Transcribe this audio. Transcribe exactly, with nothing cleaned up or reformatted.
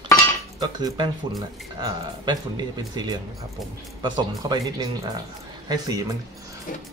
ก็คือแป้งฝุ่นนะอ่าแป้งฝุ่นนี่จะเป็นสีเหลืองนะครับผมผสมเข้าไปนิดนึงอ่าให้สีมัน